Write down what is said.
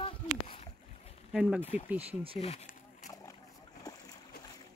And magpi-fishing sila.